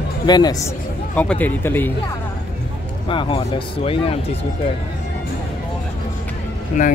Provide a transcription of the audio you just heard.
เวนิสของประเทศอิตาลี มาฮอดแล้วสวยงามที่สุดเลย นั่ง